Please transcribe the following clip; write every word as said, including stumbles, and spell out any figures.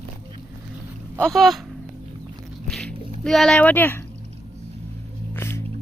โอ้โห เรืออะไรวะเนี่ย